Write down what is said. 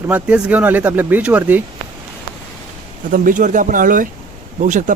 तर मला तेच घेऊन आलेत आपल्या बीचवरती. आता बीचवरती आपण आलो आहे, बघू शकता.